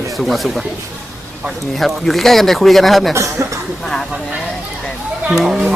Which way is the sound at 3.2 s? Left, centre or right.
Right.